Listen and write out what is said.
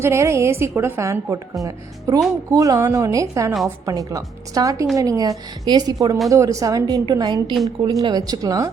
கொஞ்சம் நேரம் ஏசி கூட ஃபேன் போட்டுக்கோங்க. ரூம் கூல் ஆனோடனே ஃபேன் ஆஃப் பண்ணிக்கலாம். ஸ்டார்டிங்கில் நீங்கள் ஏசி போடும்போது ஒரு 17 to 19 கூலிங்கில் வச்சுக்கலாம்.